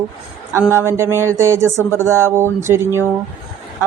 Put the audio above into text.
അങ്ങ് അവന്റെ മേൽ തേജസ്സും പ്രതാപവും ചൊരിഞ്ഞു.